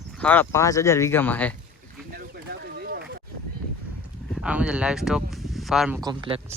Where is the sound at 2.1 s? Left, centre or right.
Right.